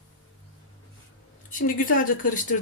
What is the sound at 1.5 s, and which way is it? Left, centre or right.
Speech, left.